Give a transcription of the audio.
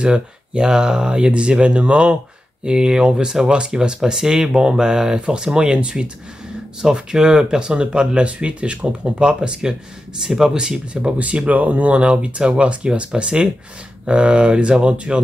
Il y a des événements et on veut savoir ce qui va se passer. Bon, ben, forcément, il y a une suite. Sauf que personne ne parle de la suite et je comprends pas parce que c'est pas possible. C'est pas possible. Nous, on a envie de savoir ce qui va se passer. Les aventures.